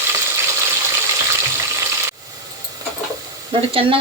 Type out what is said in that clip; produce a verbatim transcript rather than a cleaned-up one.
ನೋಡಿ, ಚೆನ್ನಾಗಿ.